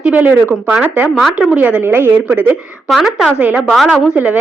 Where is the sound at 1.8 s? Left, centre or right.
Right.